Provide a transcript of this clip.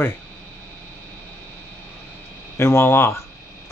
And voila.